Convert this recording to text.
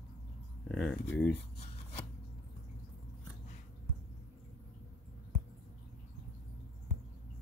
Yeah, dude.